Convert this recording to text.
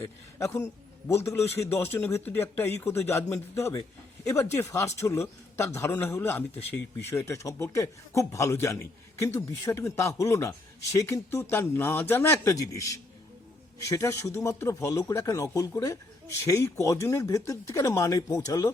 এখন বলতে গেলে সেই 10 জনের ভেতরে একটা ই কোথায় জাজমেন্ট দিতে হবে। এবার যে ফার্স্ট হলো তার ধারণা হলো আমি তো সেই বিষয়টা সম্পর্কে খুব ভালো জানি, কিন্তু বিষয়টা কিন্তু তা হলো না। সে কিন্তু তার না জানা একটা জিনিস, সেটা শুধুমাত্র ফলো করে একটা নকল করে সেই কজনের ভেতর থেকে একটা মানে পৌঁছালো।